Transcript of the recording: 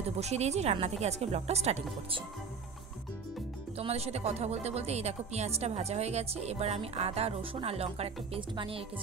বসিয়ে দিয়েছি, রান্না থেকে আজকে ব্লগটা স্টার্টিং করছি। তোমাদের সাথে কথা বলতে বলতে এই দেখো পেঁয়াজটা ভাজা হয়ে গেছে। এবার আমি আদা, রসুন আর লঙ্কার একটা পেস্ট বানিয়ে রেখেছি।